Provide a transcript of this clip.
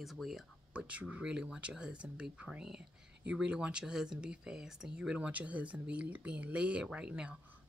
As well. But you really want your husband to be praying. You really want your husband to be fasting. You really want your husband to be being led right now.